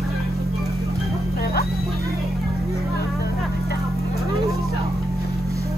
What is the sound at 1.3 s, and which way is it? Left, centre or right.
Music, left.